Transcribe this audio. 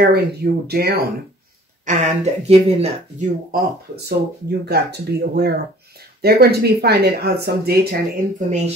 Tearing you down and giving you up. So you got to be aware. They're going to be finding out some data and information.